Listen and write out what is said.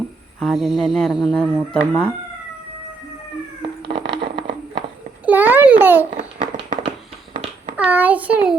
ആദ്യം തന്നെ ഇറങ്ങുന്നത് മൂത്തമ്മ. ഞാനുണ്ട്. ആവശ്യമുണ്ട്.